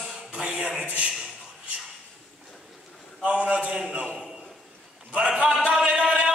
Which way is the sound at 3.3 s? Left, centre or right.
Right.